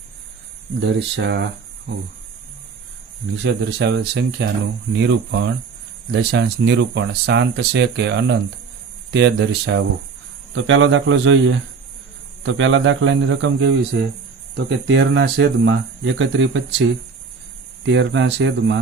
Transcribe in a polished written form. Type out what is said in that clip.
દર્શાવવું. નીચે દર્શાવેલ સંખ્યાનું નિરૂપણ, દશાંશ નિરૂપણ શાંત છે કે અનંત તે દર્શાવવું. તો પહેલો દાખલો જોઈએ. તો પહેલા દાખલાની રકમ કેવી છે? તો કે 13ના છેદમાં 31 25, 13ના છેદમાં.